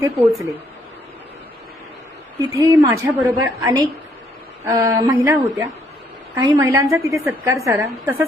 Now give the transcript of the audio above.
पोहोचले. तिथे माझ्याबरोबर अनेक महिला होत्या. काही महिलांचा तिथे सत्कार झाला. तसंच.